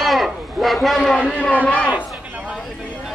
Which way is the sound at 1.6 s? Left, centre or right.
Centre.